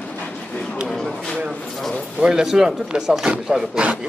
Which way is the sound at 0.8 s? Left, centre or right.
Centre.